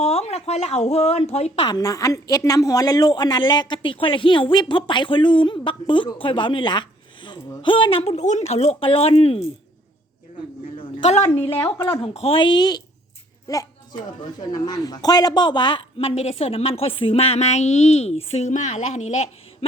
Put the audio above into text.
ง แล้วข้อยละเอาเฮือนพ่ออีปามนะ อันเอ็ดน้ำฮ้อนแล้วโละอันนั้นแหละ กระติกข้อยละเหี่ยววิบเข้าไป ข้อยลืม บักปึก ข้อยเว้านี่ล่ะ เฮือน้ำอุ่นๆ เอาโละกะล่อน กะล่อนนี้แล้ว กะล่อนของข้อย และ เสื้อบ่ เสื้อน้ำมันบ่ ข้อยละบอกว่ามันไม่ได้เสื้อน้ำมัน ข้อยซื้อมาใหม่ ซื้อมาแล้วอันนี้แหละ ม